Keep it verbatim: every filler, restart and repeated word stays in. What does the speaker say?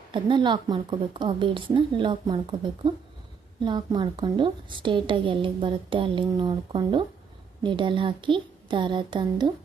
ಅದನ್ನ ಲಾಕ್ ಮಾಡ್ಕೋಬೇಕು. ಆ ಬೀಡ್ಸ್ನ ಲಾಕ್ ಮಾಡ್ಕೋಬೇಕು. ಲಾಕ್ ಮಾಡಿಕೊಂಡು ಸ್ಟ್ರೇಟಾಗಿ ಎಲ್ಲಿಗೆ ಬರುತ್ತೆ ಅಲ್ಲಿಗೆ ನೋಡಿಕೊಂಡು ನೀಡಲ್ ಹಾಕಿ ದಾರ ತಂದು.